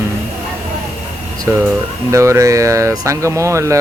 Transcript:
So இந்த ஒரு சங்கமோ இல்லை.